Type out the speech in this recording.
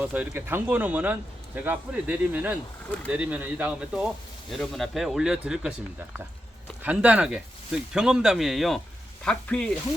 그래서 이렇게 담궈 놓으면은 제가 뿌리 내리면은 이 다음에 또 여러분 앞에 올려 드릴 것입니다. 자, 간단하게 경험담이에요. 박피.